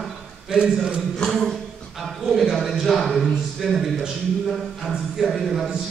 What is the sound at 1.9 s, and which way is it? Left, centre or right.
Speech, centre.